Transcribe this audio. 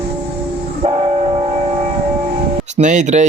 ಸ್ನೇಹಿತರೆ.